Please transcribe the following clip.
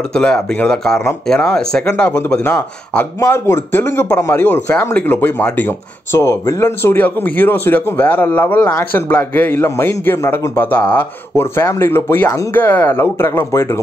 படுத்தலை அப்படிங்கிறத காரணம். ஏன்னா செகண்ட் ஹாஃப் வந்து பார்த்தீங்கன்னா அக்மார்க் ஒரு தெலுங்கு படம் மாதிரி ஒரு ஃபேமிலிக்குள்ளே போய் மாட்டிக்கும். ஸோ வில்லன் சூர்யாவுக்கும் ஹீரோ சூர்யாவுக்கும் வேற level action block இல்லை மைண்ட் கேம் நடக்கும்னு பார்த்தா ஒரு ஃபேமிலிக்குள்ளே போய் அங்கே லவ் ட்ராக்லாம் போயிட்டு இருக்கும்.